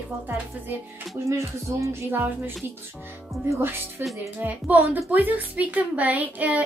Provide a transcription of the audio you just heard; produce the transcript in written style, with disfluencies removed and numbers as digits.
Voltar a fazer os meus resumos e lá os meus títulos, como eu gosto de fazer, não é? Bom, depois eu recebi também